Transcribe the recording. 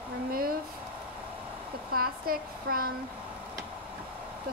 Remove the plastic from the